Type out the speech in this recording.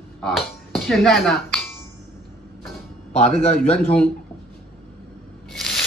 啊。现在呢，把这个圆葱。